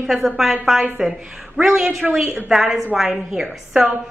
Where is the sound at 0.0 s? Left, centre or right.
Centre.